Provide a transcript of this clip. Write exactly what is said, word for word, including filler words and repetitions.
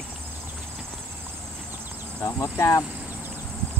Don't look down.